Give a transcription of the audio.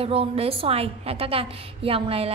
Ron đế xoay ha các anh. Dòng này là.